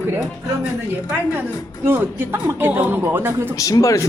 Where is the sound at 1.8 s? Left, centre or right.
Right.